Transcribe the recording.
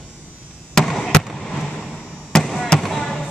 Okay. All right, sorry.